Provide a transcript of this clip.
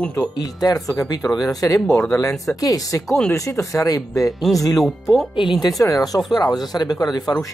Il terzo capitolo della serie Borderlands, che secondo il sito sarebbe in sviluppo e l'intenzione della software house sarebbe quella di far uscire